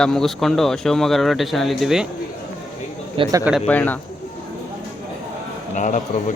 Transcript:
ಮುಗಿಸ್ಕೊಂಡು ಶಿವಮೊಗ್ಗ ರೈಲ್ವೆ ಸ್ಟೇಷನಲ್ಲಿದ್ದೀವಿ. ಎತ್ತ ಕಡೆ ಪಯಣ? ನಾಡಪ್ರಭು.